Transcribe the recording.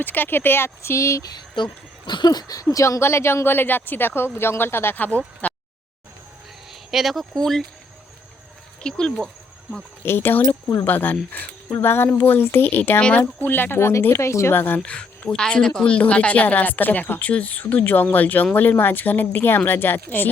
ফুচকা খেতে যাচ্ছি, তো জঙ্গলে জঙ্গলে যাচ্ছি। দেখো জঙ্গলটা দেখাবো। এ দেখো কুল, কি কুল? এইটা হলো কুল বাগান। কুল বাগান বলতে এটা আমার বোনদের কুল বাগান। প্রচুর কুল ধরেছে আর রাস্তাটা প্রচুর শুধু জঙ্গল, জঙ্গলের মাঝখানের দিকে আমরা যাচ্ছি।